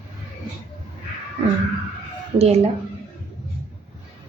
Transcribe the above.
गेला.